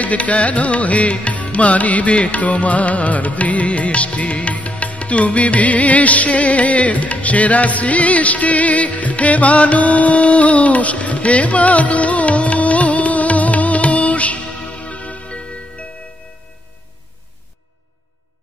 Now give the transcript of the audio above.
কেন হে মানিবে তোমার দৃষ্টি? তুমি বিশ্বের সেরা সৃষ্টি, হে মানুষ, হে মানুষ।